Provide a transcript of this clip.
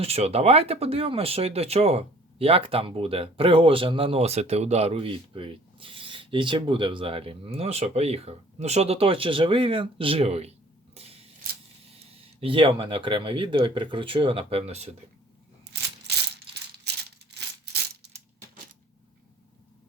Ну що, давайте подивимося, що й до чого. Як там буде Пригожин наносити удар у відповідь? І чи буде взагалі? Ну що, поїхали. Ну що до того, чи живий він? Живий. Є у мене окреме відео і прикручу його, напевно, сюди.